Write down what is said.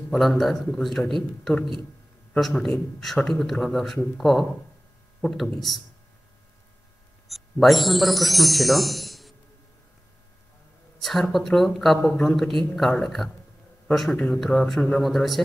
ওলন্দাজ, গুজরাটি, তুর্কি। প্রশ্নটির সঠিক উত্তর হবে অপশন ক, পর্তুগিজ। 22 নম্বরের প্রশ্ন ছিল, ছাড়পত্র কাব্যগ্রন্থটি কার লেখা? প্রশ্নটির উত্তর অপশনগুলোর মধ্যে রয়েছে।